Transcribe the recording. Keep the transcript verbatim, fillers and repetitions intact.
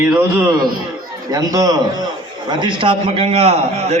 ఈరోజు ఎంతో ప్రతిష్టాత్మకంగా.